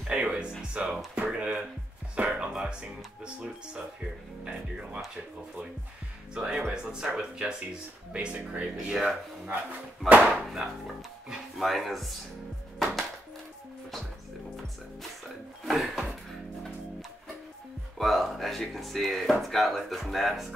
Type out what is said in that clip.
Anyways, so we're going to start unboxing this loot stuff here, and you're going to watch it, hopefully. So anyways, let's start with Jesse's basic crate. Yeah. Not mine. Not for. Mine is, which side is the open side? This side. Well, as you can see, it's got this mask